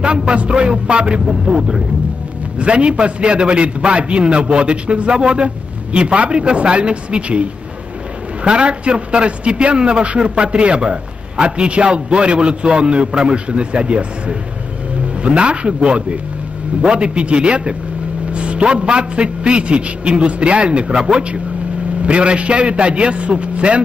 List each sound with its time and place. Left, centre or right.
0.0 s a man's voice: right
1.2 s speech: centre
2.6 s a man's voice: right
8.5 s a man's voice: right